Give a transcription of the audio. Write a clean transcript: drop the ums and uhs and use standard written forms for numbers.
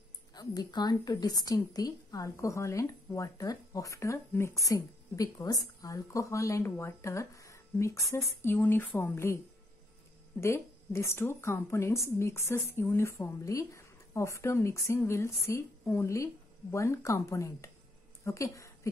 We can't distinct the alcohol and water after mixing because alcohol and water mixes uniformly. These two components mixes uniformly. After mixing, we'll see only one component. Okay.